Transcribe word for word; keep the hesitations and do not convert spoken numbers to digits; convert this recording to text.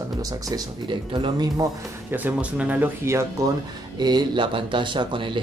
Los accesos directos. Lo mismo si hacemos una analogía con eh, la pantalla, con el